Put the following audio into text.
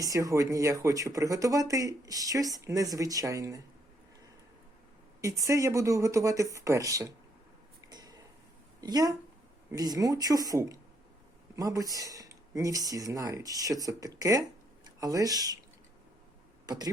Сьогодні я хочу приготувати щось незвичайне. І це я буду готувати вперше. Я візьму чуфу. Мабуть, не всі знають, що це таке, але ж потрібно.